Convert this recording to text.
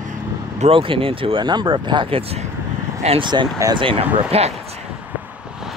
Broken into a number of packets and sent as a number of packets.